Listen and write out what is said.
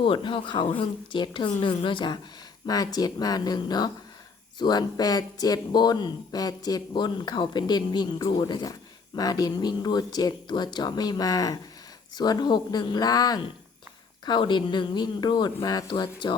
ดเฮาเขาเทิง7เทิง1เนาะจ้ะมา7มา1เนาะ ส่วน 8 7 บน 8 7 บนเขาเป็นเด่นวิ่งรูดนะจ๊ะมาเด่นวิ่งรูด7ตัวเจาะไม่มา ส่วน 6 1 ล่าง เข้าเด่น1วิ่งรูดมาตัวเจาะ